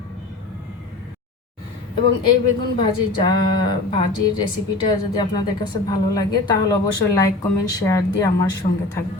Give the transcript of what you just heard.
এবং এই বেগুন ভাজির রেসিপিটা যদি আপনাদের কাছে ভালো লাগে তাহলে অবশ্যই like, comment, share দিয়ে আমার সঙ্গে থাকবে।